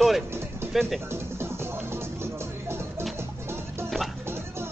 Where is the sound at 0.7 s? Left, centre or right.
Centre.